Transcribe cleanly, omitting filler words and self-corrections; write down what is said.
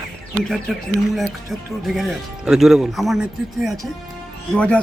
পঞ্চায়েতের তৃণমূল একছত্র অধিকারী আছে। আরে জোরে বলুন। আমার নেতৃত্বে আছে। 2000।